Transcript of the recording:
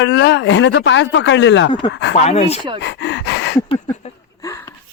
ह्याने तर पायच पकडलेला. पाय नाही. शर्ट.